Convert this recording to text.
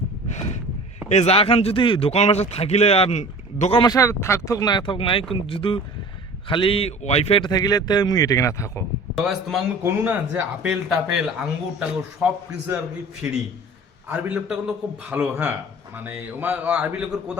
এই জাগাখান যদি দোকান বাসার থাকিলে, আর দোকান বাসার থাক থক না থাক নাই, কিন্তু যদি খালি ওয়াইফাইটা থাকিলে তে মুই এটা কেনা থাকো। তো গাইস, তোমাক মুই কোনো না যে আপেল টাপেল আঙ্গুর টাঙ্গুর সব কিছু আর কি ফ্রি। আরবি লোকটা কিন্তু খুব ভালো, হ্যাঁ, মানে ওমা আরবি লোকের কথা।